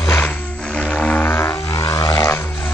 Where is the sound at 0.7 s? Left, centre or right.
Left.